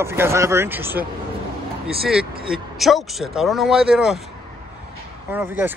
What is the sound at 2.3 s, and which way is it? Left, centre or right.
Speech, right.